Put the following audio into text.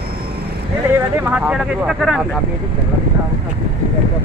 මේ වැඩේ මහත්තයාලගේ ටික කරන්න. අපි ඒක කරලා දෙන්න.